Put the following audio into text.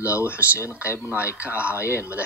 Guudlaawe Xuseen, qaybna ay ka ahaayeen.